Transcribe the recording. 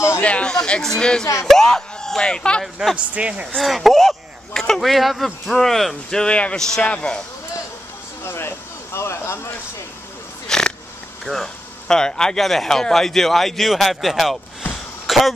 Now, excuse me. Wait, wait, no, stand here, stand here, stand here. We have a broom. Do we have a shovel? All right, I'm not ashamed. Girl. All right, I got to help. Girl. I do have to help.